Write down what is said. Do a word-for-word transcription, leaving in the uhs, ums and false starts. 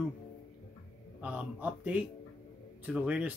Um, update to the latest.